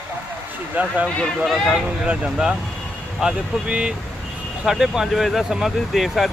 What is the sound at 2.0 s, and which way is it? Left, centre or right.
Speech, centre.